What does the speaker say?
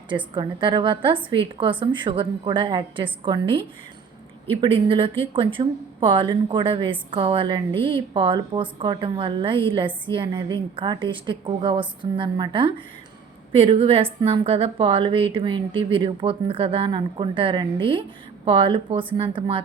చేసుకోండి. తర్వాత స్వీట్ కోసం షుగర్ని కూడా యాడ్ చేసుకోండి. ఇప్పుడు ఇందులోకి కొంచెం పాలును కూడా వేసుకోవాలండి. ఈ పాలు పోసుకోవటం వల్ల ఈ లస్సీ అనేది ఇంకా టేస్ట్ ఎక్కువగా వస్తుందన్నమాట. పెరుగు వేస్తున్నాం కదా, పాలు వేయటం ఏంటి, విరిగిపోతుంది కదా అని అనుకుంటారండి. పాలు పోసినంత.